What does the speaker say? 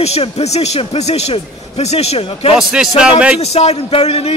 Position, position, position, position, okay? Come Boss this now, mate. out to the side and bury the knee.